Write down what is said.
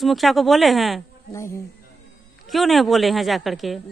मुखिया को बोले हैं? नहीं। क्यों नहीं बोले हैं जाकर के?